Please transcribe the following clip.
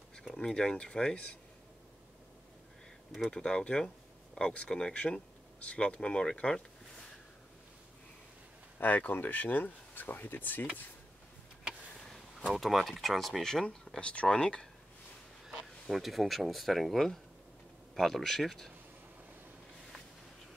It's got media interface, Bluetooth audio, aux connection, slot memory card, air conditioning, it's got heated seats, automatic transmission, S-Tronic, multifunction steering wheel, paddle shift.